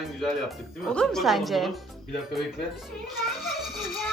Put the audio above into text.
Güzel yaptık, değil mi? Olur mu Tut bakalım sence? bunu. Bir dakika bekle.